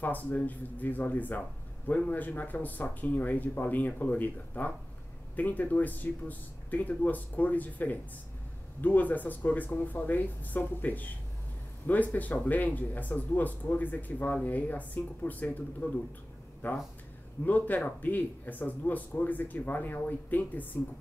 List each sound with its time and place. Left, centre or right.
0.0 s speech: left